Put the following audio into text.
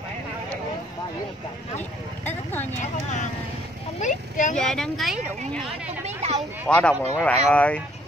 Ít thôi nha. Không biết. Về đăng ký đụng tôi có biết đâu. Quá đông rồi mấy bạn ơi.